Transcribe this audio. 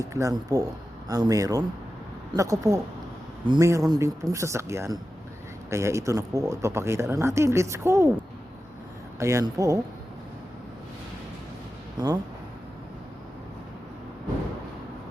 Lang po ang meron. Naku po, meron din pong sasakyan. Kaya ito na po, ipapakita na natin. Let's go! Ayan po. No?